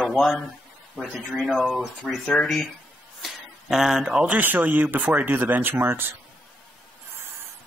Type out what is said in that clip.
1 with Adreno 330. And I'll just show you before I do the benchmarks.